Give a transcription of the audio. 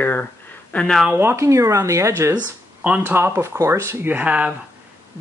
And now walking you around the edges, on top, of course, you have